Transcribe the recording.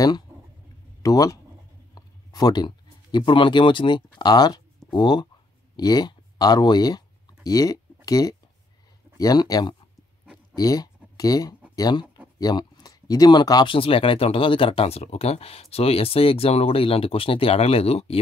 10, 12, 14. ఇప్పుడు మనకేమొచ్చింది? ROA ROA AKNM AKNM. ఇది మనకు ఆప్షన్స్లో ఎక్కడైతే ఉంటుందో అది కరెక్ట్ ఆన్సర్. ఓకేనా? సో ఎస్ఐ ఎగ్జామ్లో కూడా ఇలాంటి క్వశ్చన్ అయితే అడగలేదు.